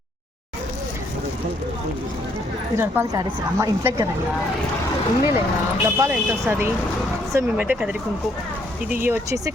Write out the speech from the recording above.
20 రూపాయలు క్యారీస్ అమ్మ ఇంట్లోకి కదండి ఉన్నీలేనా డబ్బాలో ఎంత వస్తుంది? సో మేమైతే కదిరి కుంకు ఇది వచ్చేసి.